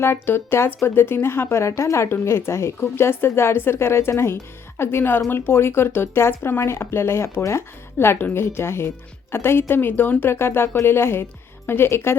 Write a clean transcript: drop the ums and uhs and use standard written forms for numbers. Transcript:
लाटतो त्याच पद्धतीने हा पराठा लाटून घ्यायचा आहे. खूप जास्त जाडसर करायचा नाही, अगदी नॉर्मल पोळी करतो त्याचप्रमाणे आपल्याला ह्या पोळ्या लाटून घ्यायच्या आहेत. आता इथं मी दोन प्रकार दाखवलेले आहेत, म्हणजे एखाद्या.